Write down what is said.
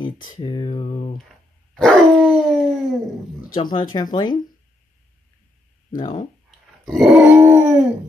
To jump on a trampoline? No.